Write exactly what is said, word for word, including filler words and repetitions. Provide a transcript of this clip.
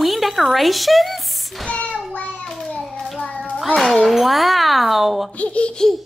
Decorations? Oh, wow.